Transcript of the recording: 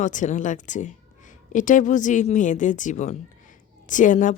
অচেনা লাগছে। এটাই বুঝি মেয়েদের জীবন, চেনা।